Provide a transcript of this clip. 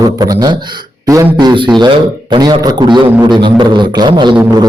பண்ணுங்க. டிஎன்பிஎஸ்சியில் பணியாற்றக்கூடிய உங்களுடைய நண்பர்கள் இருக்கலாம், அல்லது உங்களுடைய